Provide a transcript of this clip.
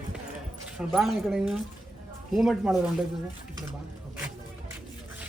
ಬಾಣ ಈ ಕಡೆ ನೀನು ಮೂವ್ಮೆಂಟ್ ಮಾಡಿದ್ರೆ ಹೊಂಟೈತದೆ. ಈ ಕಡೆ ಬಾ.